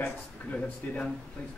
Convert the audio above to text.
Could I have stare down, please?